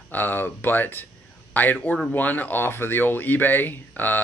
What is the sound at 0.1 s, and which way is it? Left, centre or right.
A man's voice, left.